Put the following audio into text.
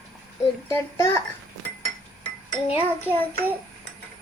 ഇട്ടിട്ട് ഇങ്ങനെ ആക്കി ആക്കി.